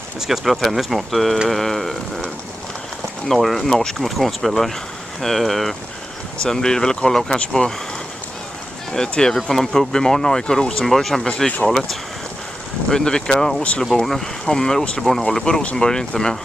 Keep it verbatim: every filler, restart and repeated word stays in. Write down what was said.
Vi ska spela tennis mot eh, nor norsk motionsspelare. Eh, sen blir det väl att kolla och kanske på eh, T V på någon pub imorgon, A I K Rosenborg, Champions League-kvalet. Jag vet inte vilka Osloborna, om Osloborna håller på Rosenborg eller inte, men.